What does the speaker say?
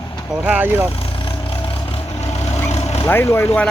เขาท่าอยู่ดอก ไหลรวยรวย